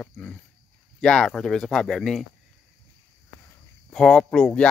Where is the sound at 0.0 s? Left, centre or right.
Left.